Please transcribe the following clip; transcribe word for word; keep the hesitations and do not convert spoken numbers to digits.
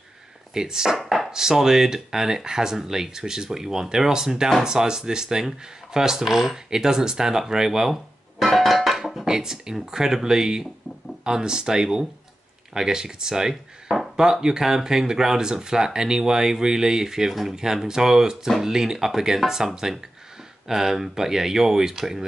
It's solid and it hasn't leaked, which is what you want. There are some downsides to this thing. First of all, it doesn't stand up very well. It's incredibly unstable, I guess you could say. But you're camping, the ground isn't flat anyway, really, if you're ever gonna be camping. So I often lean it up against something. Um, but yeah, you're always putting the